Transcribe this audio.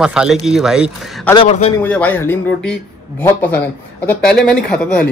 मसाले की भी भाई। अच्छा पर्सनली मुझे भाई हलीम रोटी बहुत पसंद है। अच्छा पहले मैं नहीं खाता था।